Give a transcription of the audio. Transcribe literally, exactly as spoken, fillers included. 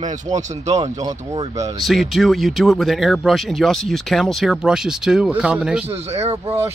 Man, it's once and done. You don't have to worry about it again. So you do you do it with an airbrush, and you also use camel's hair brushes too, a combination? This Is, this is airbrush.